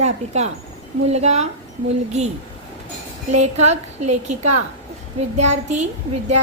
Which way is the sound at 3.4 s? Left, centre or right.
Right.